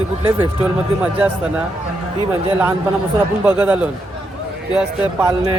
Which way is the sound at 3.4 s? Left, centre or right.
Centre.